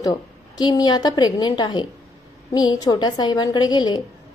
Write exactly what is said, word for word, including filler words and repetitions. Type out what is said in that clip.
होतं की मी आता प्रेग्नेंट आहे. मी छोट्या साहेबांकडे गेले.